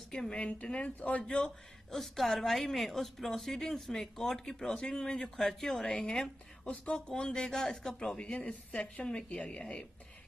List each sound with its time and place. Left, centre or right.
0.3 s speech: left
1.2 s speech: centre
2.0 s a woman's voice: centre
6.7 s speech: left
8.2 s speech: left